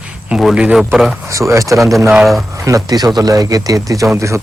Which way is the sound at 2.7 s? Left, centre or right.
Right.